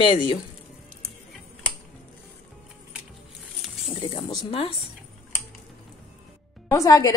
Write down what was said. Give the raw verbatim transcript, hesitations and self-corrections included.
Medio. Agregamos más. Vamos a agregar.